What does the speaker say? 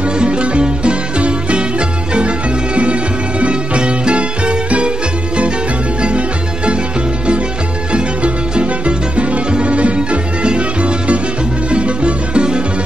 (no speech)